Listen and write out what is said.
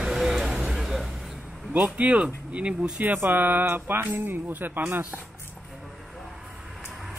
Gokil, ini busi apa apaan ini? Buset, panas.